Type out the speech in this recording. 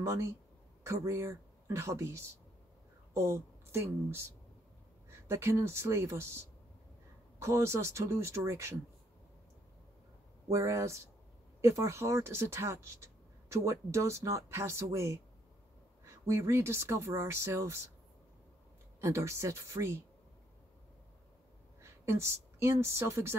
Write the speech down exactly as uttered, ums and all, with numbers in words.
Money, career, and hobbies, all things that can enslave us, cause us to lose direction. Whereas, if our heart is attached to what does not pass away, we rediscover ourselves and are set free. In, in self-examination,